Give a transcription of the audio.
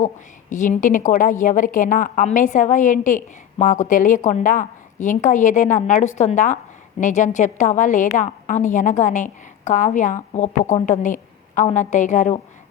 ఇంటిని కూడా ఎవరికైనా అమ్మేసావా ఏంటి? మాకు తెలియకుండా ఇంకా ఏదైనా నడుస్తుందా? నిజం చెప్తావా లేదా అని అనగానే కావ్య ఒప్పుకుంటుంది. అవునత్తయ్య గారు,